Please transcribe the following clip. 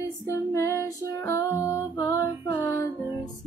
Is the measure of our Father's.